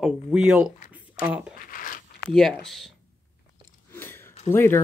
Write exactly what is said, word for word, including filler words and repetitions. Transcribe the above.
A wheel up. Yes. Later.